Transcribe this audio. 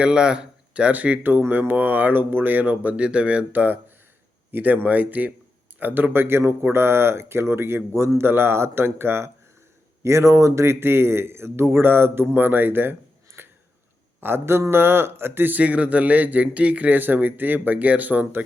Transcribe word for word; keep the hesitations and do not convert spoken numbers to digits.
ಎಲ್ಲ charge sheet, memo, ಆಳು ಮೂಳು ಏನೋ ಬಂದಿದ್ದಾವೆ ಅಂತ ಇದೆ ಮಾಹಿತಿ. ಅದ್ರ ಬಗ್ಗೆನೂ ಕೂಡ ಕೆಲವರಿಗೆ ಗೊಂದಲ, ಆತಂಕ, ಏನೋ ಒಂದು ರೀತಿ ದುಗುಡ ದುಮ್ಮಾನ ಇದೆ. ಅದನ್ನು ಅತಿ ಶೀಘ್ರದಲ್ಲೇ ಜಂಟಿ ಕ್ರಿಯೆ ಸಮಿತಿ ಬಗೆಹರಿಸುವಂಥ.